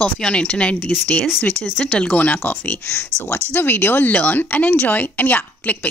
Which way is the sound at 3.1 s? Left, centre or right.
Left.